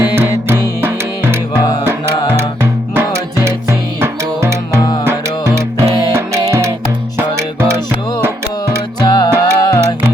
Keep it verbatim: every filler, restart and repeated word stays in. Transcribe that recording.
দিওয়ানা মজেছি তোমার প্রেমে, স্বর্গ সুখ চাহি।